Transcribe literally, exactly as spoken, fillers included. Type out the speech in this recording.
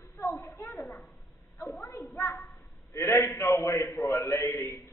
So scandalized. I want a right. It ain't no way for a lady.